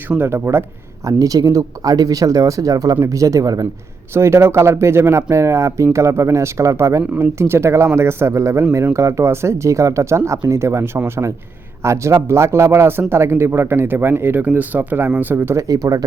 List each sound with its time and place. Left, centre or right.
0.2 s speech: right
1.0 s speech: right
4.1 s speech: right
15.6 s speech: right